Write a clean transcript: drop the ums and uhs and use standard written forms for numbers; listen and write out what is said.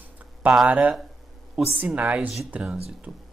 para os sinais de trânsito.